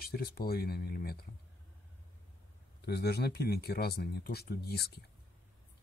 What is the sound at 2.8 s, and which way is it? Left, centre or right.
Speech, left.